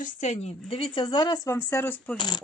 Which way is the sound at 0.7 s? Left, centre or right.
Left.